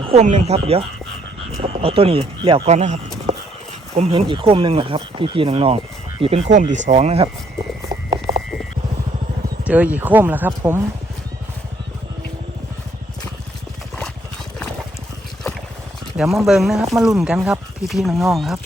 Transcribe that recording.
โคมหนึ่งครับเดี๋ยว เอาตัวนี้แล้วก่อนนะครับ ผมเห็นอีกโคมหนึ่งนะครับ พี่ๆน้องๆที่เป็นโคมที่สองนะครับ เจออีกโคมแล้วครับ ผม เดี๋ยวมาเบิงนะครับ มาลุ้นกันครับ พี่ๆน้องๆครับ